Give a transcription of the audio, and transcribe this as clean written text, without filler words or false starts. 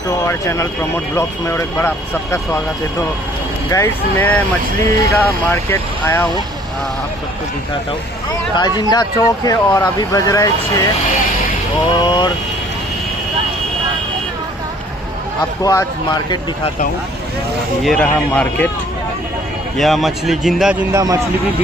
तो और channel Pramod blogs में और एक बार आप सबका स्वागत है। तो गाइस मैं मछली का मार्केट आया हूँ, आप सबको दिखाता हूँ। काजिंडा चौक है और अभी बज रहा है 6 और आपको आज मार्केट दिखाता हूँ। ये रहा मार्केट। यह मछली जिंदा जिंदा मछली भी।